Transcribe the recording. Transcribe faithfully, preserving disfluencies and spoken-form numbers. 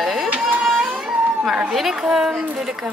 Leuk. Maar wil ik hem? Wil ik hem?